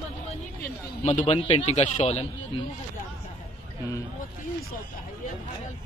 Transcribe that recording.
Madhubani painting का shawl है। वो 300 का है, ये।